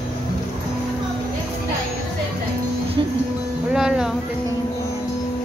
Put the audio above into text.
Wala lang, titingin ko.